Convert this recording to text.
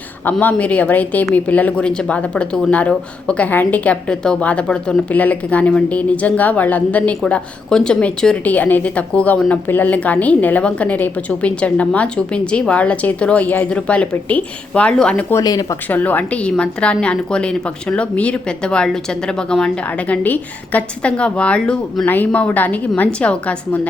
అమ్మ, మీరు ఎవరైతే మీ పిల్లల గురించి బాధపడుతూ ఉన్నారో, ఒక హ్యాండిక్యాప్ట్తో బాధపడుతున్న పిల్లలకి కానివ్వండి, నిజంగా వాళ్ళందరినీ కూడా కొంచెం మెచ్యూరిటీ అనేది తక్కువగా ఉన్న పిల్లల్ని కానీ నెలవంకని రేపు చూపించండి అమ్మా. చూపించి వాళ్ళ చేతిలో ఈ 5 రూపాయలు పెట్టి వాళ్ళు అనుకోలేని పక్షంలో, అంటే ఈ మంత్రాన్ని అనుకోలేని పక్షంలో మీరు పెద్దవాళ్ళు చంద్రభగవాన్ని అడగండి. ఖచ్చితంగా వాళ్ళు నయమవడానికి మంచి అవకాశం ఉంది.